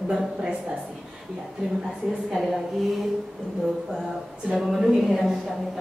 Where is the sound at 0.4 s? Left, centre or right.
Centre.